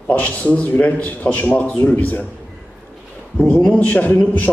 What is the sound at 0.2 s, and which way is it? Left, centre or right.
A man's voice, left.